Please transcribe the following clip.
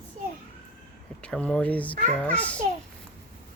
এটা মরিচ গাছ।